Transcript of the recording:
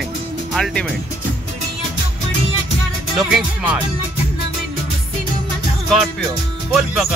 Ultimate. Looking smart. Scorpio full.